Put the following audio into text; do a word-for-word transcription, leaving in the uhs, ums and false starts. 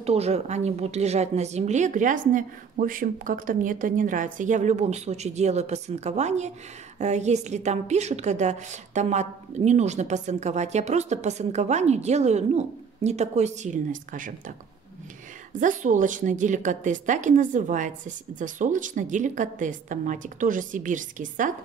Тоже они будут лежать на земле, грязные. В общем, как-то мне это не нравится. Я в любом случае делаю пасынкование. Если там пишут, когда томат не нужно пасынковать, я просто пасынкование делаю, ну, не такое сильное, скажем так. Засолочный деликатес, так и называется. Засолочный деликатес томатик. Тоже сибирский сад.